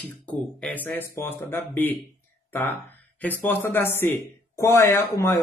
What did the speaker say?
Essa é a resposta da B, tá? Resposta da C. Qual é o maior